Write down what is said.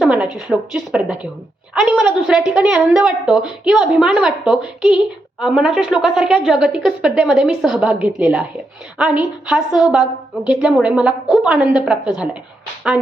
मनाचे श्लोकची स्पर्धा घेऊन. आणि मला दुसऱ्या ठिकाणी आनंद वाटतो किंवा अभिमान वाटतो की मनाच्या श्लोकासारख्या जागतिक स्पर्धेमध्ये मी सहभाग घेतलेला आहे आणि हा सहभाग घेतल्यामुळे मला खूप आनंद प्राप्त झाला आहे. आणि.